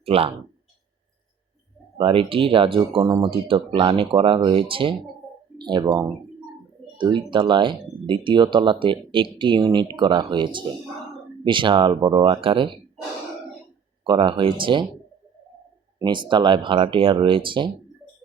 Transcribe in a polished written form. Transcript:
Plan. বাড়িটি রাজউক অনুমোদিত প্ল্যানে করা রয়েছে এবং দুই তলায় দ্বিতীয় তলাতে একটি ইউনিট করা হয়েছে। বিশাল বড় আকারের করা হয়েছে। নিচতলায় ভাড়াটিয়া রয়েছে।